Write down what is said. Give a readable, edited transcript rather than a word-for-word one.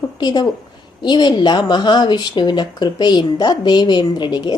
ಹುಟ್ಟಿದವು. ಇವೆಲ್ಲ ಮಹಾವಿಷ್ಣುವಿನ ಕೃಪೆಯಿಂದ ದೇವೇಂದ್ರನಿಗೆ.